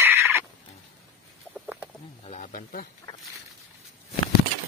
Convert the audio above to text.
Lalaban pa.